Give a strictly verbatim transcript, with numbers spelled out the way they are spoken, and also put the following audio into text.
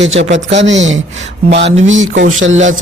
च्या पथकाने मानवी कौशल्याचा.